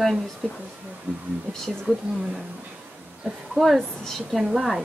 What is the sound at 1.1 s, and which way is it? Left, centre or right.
Speech, right.